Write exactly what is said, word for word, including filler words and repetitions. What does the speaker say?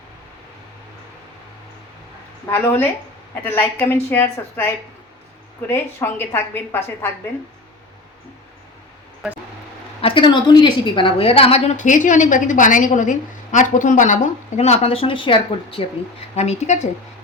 ভালো হলে একটা like, comment, share, subscribe করে সঙ্গে থাকবেন, পাশে থাকবেন। আজকে একটা নতুনই রেসিপি বানাবো। এটা আমার জন্য খেয়েছি অনেকবার, কিন্তু বানাইনি কোনো দিন। আজ প্রথম বানাবো, এই জন্য আপনাদের সঙ্গে শেয়ার করছি আপনি আমি, ঠিক আছে?